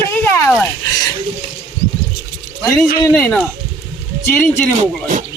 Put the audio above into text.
ચીરી ચીરી નહીં ના, ચીરી ચીરી મોકલો.